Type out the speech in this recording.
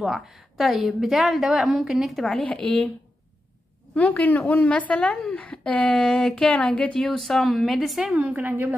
طيب، بتاع الدواء ممكن نكتب عليها إيه؟ ممكن نقول مثلا can I get you some medicine؟ ممكن أجيب لك.